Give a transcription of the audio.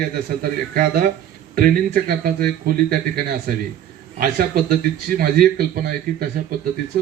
घ्यायचं असेल तर एखादा ट्रेनिंगच्या करताच एक खोली त्या ठिकाणी असावी. अशा पद्धतीची माझी एक कल्पना आहे की तशा पद्धतीचं.